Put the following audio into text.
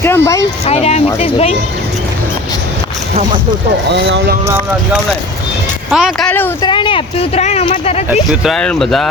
વિક્રમભાઈ, આ રહ્યા મિતેશભાઈ. હા, કાલે ઉત્તરાયણ, હેપી ઉત્તરાયણ અમારા તરફથી. ઉત્તરાયણ બધા.